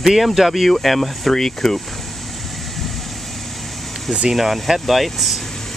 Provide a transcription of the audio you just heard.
BMW M3 Coupe. Xenon headlights.